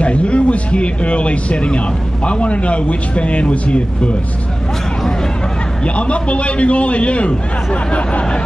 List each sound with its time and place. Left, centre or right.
0.0 s a man's voice: left
5.9 s a man's voice: left